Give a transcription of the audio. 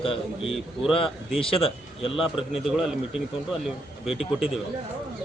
ಈ ಪೂರಾ ದೇಶದ ಎಲ್ಲ ಪ್ರತಿನಿಧಿಗಳು ಅಲ್ಲಿ ಮೀಟಿಂಗ್ ತೊಗೊಂಡು ಅಲ್ಲಿ ಭೇಟಿ ಕೊಟ್ಟಿದ್ದೇವೆ.